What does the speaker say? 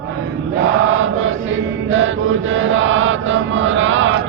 Punjab Sindh Gujarat Maratha.